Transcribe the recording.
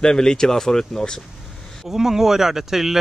Den vil jeg ikke være foruten, altså. Og hvor mange år er det til